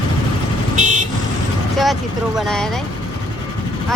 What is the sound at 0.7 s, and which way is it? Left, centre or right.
Vehicle, right.